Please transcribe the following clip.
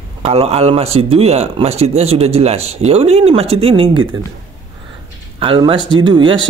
Kalau al-masjidu ya masjidnya sudah jelas. Ya udah ini masjid ini gitu. Al-masjidu ya.